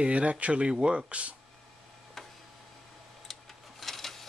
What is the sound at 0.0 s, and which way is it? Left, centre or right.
Speech, right.